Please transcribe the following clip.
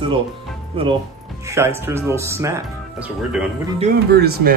Little shyster's little snack. That's what we're doing. What are you doing, Brutus man?